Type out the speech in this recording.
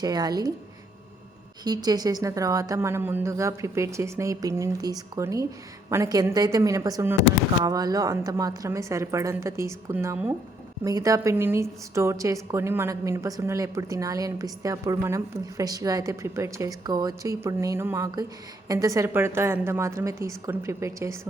చేయాలి. హీట్ చేసేసిన తర్వాత మనం ముందుగా ప్రిపేర్ చేసిన ఈ పిండిని తీసుకొని మనకి ఎంతైతే మినపసున్నుండలు కావాలో అంత మాత్రమే సరిపడంత తీసుకుందాము. మిగతా పిండిని స్టోర్ చేసుకొని మనకు మినపసున్నులు ఎప్పుడు తినాలి అనిపిస్తే అప్పుడు మనం ఫ్రెష్గా అయితే ప్రిపేర్ చేసుకోవచ్చు. ఇప్పుడు నేను మాకు ఎంత సరిపడతాయో అంత మాత్రమే తీసుకొని ప్రిపేర్ చేస్తున్నాను.